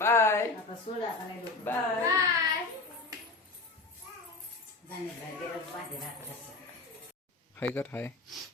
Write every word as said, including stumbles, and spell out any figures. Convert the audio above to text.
Bye. आता सोडा. Bye. हाय कर, हाय.